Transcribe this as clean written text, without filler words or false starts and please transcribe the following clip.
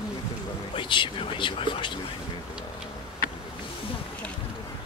Băi, ce pe aici mai faci tu, măi?